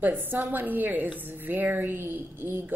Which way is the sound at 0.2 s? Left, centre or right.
Right.